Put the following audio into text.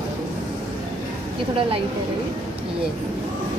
ये थोड़ा लाइट है, राइट? ये।